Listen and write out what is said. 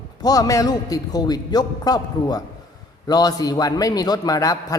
พ่อแม่ลูกติดโควิดยกครอบครัว รอ 4 วันไม่มีรถมารับ